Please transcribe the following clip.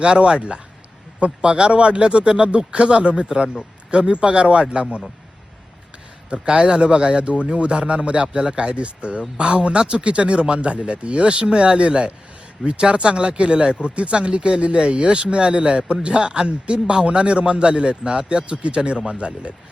पगार वाढला, पण पगार वाढल्याचं त्यांना दुःख झालं मित्रांनो, कमी पगार वाढला म्हणून. तर काय झालं बघा, या दोन्ही उदाहरणांमध्ये आपल्याला काय दिसतं? भावना चुकीच्या निर्माण झालेल्या आहेत. यश मिळालेलं आहे, विचार चांगला केलेला आहे, कृती चांगली केलेली आहे, यश मिळालेलं आहे, पण ज्या अंतिम भावना निर्माण झालेल्या आहेत ना, त्या चुकीच्या निर्माण झालेल्या आहेत.